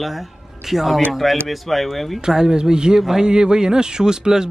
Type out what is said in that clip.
है। क्या अभी ट्रायल बेस पे आए हुए हैं अभी। ट्रायल बेस पे ये भाई, ये वही है ना शूज प्लस।